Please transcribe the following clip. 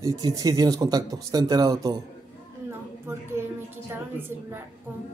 Y sí tienes contacto, está enterado todo. No, porque me quitaron el celular.